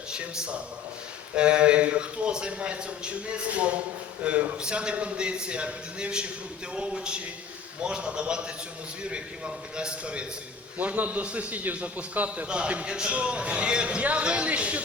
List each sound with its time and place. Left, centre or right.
0.1 s a man's voice: centre
10.8 s a man's voice: right
12.5 s a man's voice: right